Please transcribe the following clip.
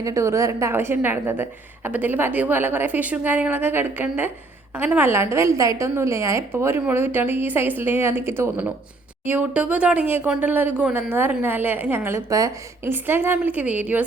Tour വരേണ്ട ആവശ്യം ഉണ്ടായിരുന്നത്. അപ്പോൾ ഇതിൽ പതിവ് പോലെ കുറേ ഫിഷും കാര്യങ്ങളൊക്കെ കിടക്കുന്നുണ്ട്. അങ്ങനെ വല്ലാണ്ട് വലുതായിട്ടൊന്നുമില്ല. ഞാൻ എപ്പോൾ വരുമ്പോഴും വിറ്റാണ്ട് ഈ സൈസിൽ ഞാൻ എനിക്ക് തോന്നുന്നു. യൂട്യൂബ് തുടങ്ങിക്കൊണ്ടുള്ളൊരു ഗുണം എന്ന് പറഞ്ഞാൽ ഞങ്ങളിപ്പോൾ ഇൻസ്റ്റാഗ്രാമിലേക്ക് വീഡിയോസ്.